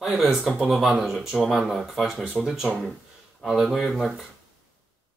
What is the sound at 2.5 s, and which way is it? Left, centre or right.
Speech, centre.